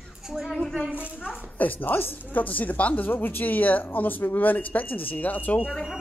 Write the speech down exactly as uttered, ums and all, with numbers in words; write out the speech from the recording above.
It's nice. Got to see the band as well. Would you? Uh, I must admit, we weren't expecting to see that at all.